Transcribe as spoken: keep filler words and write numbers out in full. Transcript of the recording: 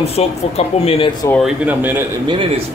Soak for a couple minutes or even a minute. A minute is